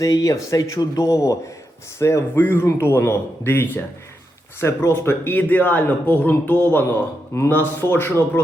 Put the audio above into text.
Все є, все чудово, все вигрунтовано. Дивіться, все просто ідеально погрунтовано, насочено.